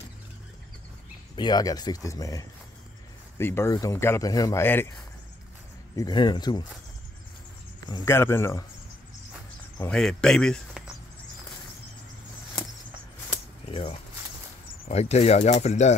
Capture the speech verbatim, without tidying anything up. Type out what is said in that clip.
But yeah, I gotta fix this, man. These birds don't got up in here in my attic. You can hear them too. Got up in the on head babies. Yeah. I can tell y'all, y'all finna die.